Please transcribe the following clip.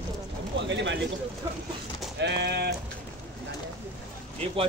Hebu angalia maandiko. Ni kwa.